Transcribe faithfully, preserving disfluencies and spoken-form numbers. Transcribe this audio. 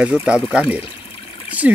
Resultado do carneiro. Se